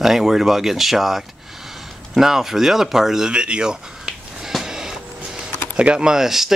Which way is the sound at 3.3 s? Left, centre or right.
Right.